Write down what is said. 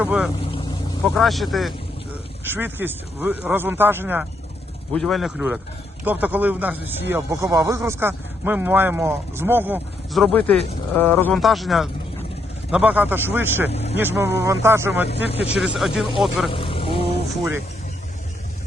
Щоб покращити швидкість розвантаження будівельних люльок. Тобто, коли в нас є бокова вигрузка, ми маємо змогу зробити розвантаження набагато швидше, ніж ми вивантажуємо тільки через один отвір у фурі.